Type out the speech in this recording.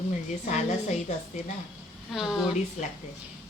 म्हणजे सालासहित असते ना, गोडीच लागते.